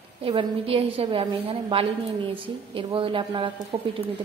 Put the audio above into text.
এবার মিডিয়া হিসেবে আমি এখানে বালি নিয়ে নিয়েছি, এর বদলে আপনারা কোকোপিটও নিতে।